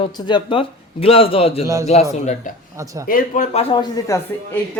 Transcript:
হচ্ছে যে আপনার গ্লাস দেওয়ার জন্য গ্লাস হোল্ডারটা। আচ্ছা। এরপরে পাশাপাশি যেটা আছে এইটা।